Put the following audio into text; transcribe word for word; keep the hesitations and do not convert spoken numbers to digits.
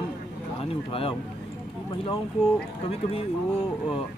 कहानी उठाया हूँ कि महिलाओं को कभी कभी वो।